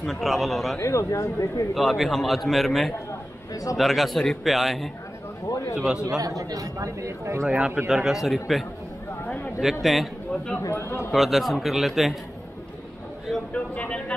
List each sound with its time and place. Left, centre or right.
0.0 s a man's voice: centre
0.7 s speech: left
1.7 s a man's voice: centre
5.5 s a man's voice: left
6.0 s a man's voice: right
7.4 s a man's voice: centre
10.8 s a man's voice: left
11.1 s a man's voice: centre
13.5 s speech: centre